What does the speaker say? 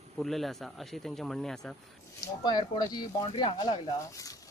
पुरलेले आसा अशें तेंचें म्हणणें आसा. मोपा एअरपोर्टाची बाउंड्री हांगा लागला.